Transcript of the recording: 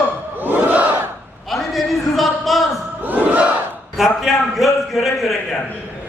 Burada. Ali Deniz Uzatmaz. Burada. Katliam göz göre göre geldi.